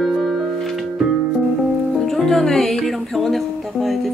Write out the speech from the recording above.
좀 전에 에일이랑 병원에 갔다가 이제.